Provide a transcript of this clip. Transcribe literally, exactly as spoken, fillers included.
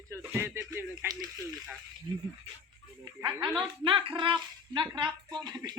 เต้เต้เต้ไก่ไม่คือค่ะ นะครับนะครับก็ไม่เป็น